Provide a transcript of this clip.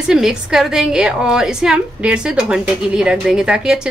इसे मिक्स कर देंगे और इसे हम 1.5 से 2 घंटे के लिए रख देंगे ताकि अच्छे।